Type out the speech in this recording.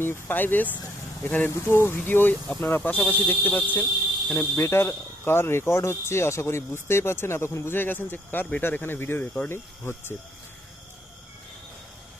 5S। এখানে দুটো ভিডিও আপনারা পাশাপাশি দেখতে পাচ্ছেন। এখানে বেটার কার রেকর্ড হচ্ছে, আশা করি বুঝতেই পারছেন, এতক্ষণ বুঝে গেছেন যে কার বেটার এখানে ভিডিও রেকর্ডিং হচ্ছে।